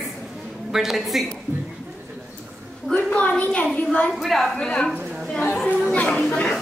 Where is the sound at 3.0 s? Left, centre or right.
Left.